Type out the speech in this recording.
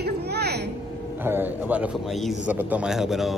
It's one. All right, I'm about to put my Yeezys up and throw my helmet on.